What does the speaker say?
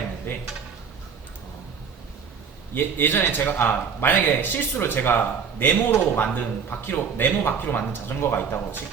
있는데 예전에 제가 만약에 실수로 제가 네모로 만든 바퀴로, 네모 바퀴로 만든 자전거가 있다고.